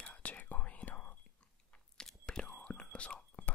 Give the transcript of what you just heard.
Piace o meno, però non lo so.